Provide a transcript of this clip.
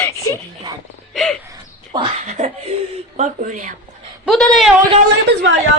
Senin ben. Bak öyle yaptı. Burada da ya organlarımız var ya.